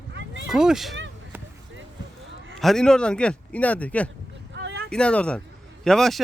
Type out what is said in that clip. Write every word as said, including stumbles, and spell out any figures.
Kuş. Hadi in oradan gel. İn hadi gel. İn hadi oradan. Yavaş.